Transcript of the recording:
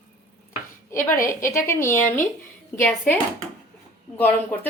এবারে এটাকে নিয়ে আমি গ্যাসে গরম করতে।